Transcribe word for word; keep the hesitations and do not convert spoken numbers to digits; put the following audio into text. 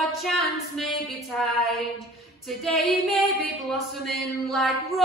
Chance may betide. Today may be blossoming like.